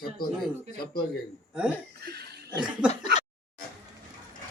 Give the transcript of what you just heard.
ఆ?